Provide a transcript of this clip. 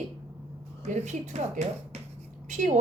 얘를 P2로 할게요. P1.